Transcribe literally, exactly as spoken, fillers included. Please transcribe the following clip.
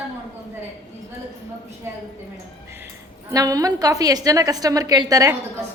ನೋಡ್ಕೊಂತಾರೆ. ನಿಜವಾಗ್ಲೂ ತುಂಬಾ ಖುಷಿ ಆಗುತ್ತೆ ಮೇಡಮ್. ನಮ್ಮಮ್ಮನ ಕಾಫಿ ಎಷ್ಟು ಜನ ಕಸ್ಟಮರ್ ಕೇಳ್ತಾರೆ?